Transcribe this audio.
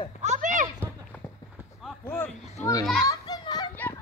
Abi. Vur.